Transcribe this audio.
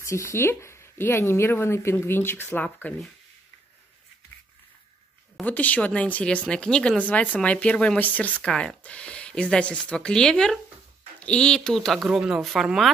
Стихи и анимированный пингвинчик с лапками. Вот еще одна интересная книга, называется «Моя первая мастерская». Издательство «Клевер». И тут огромного формата.